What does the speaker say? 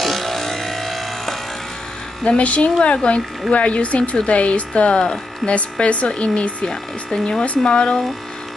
The machine we are using today is the Nespresso Inissia. It's the newest model.